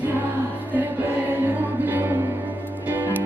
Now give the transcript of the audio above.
Я тебе люблю.